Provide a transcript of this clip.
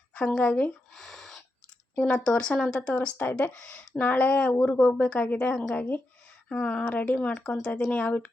ಹಾಗಾಗಿ ಇವನ್ನ ತೋರ್ಸೋಣ ಅಂತ ತೋರಿಸ್ತಾ ಇದ್ದೆ. ನಾಳೆ ಊರಿಗೆ ಹೋಗ್ಬೇಕಾಗಿದೆ, ಹಾಗಾಗಿ ರೆಡಿ ಮಾಡ್ಕೊತಾ ಇದ್ದೀನಿ. ಯಾವ.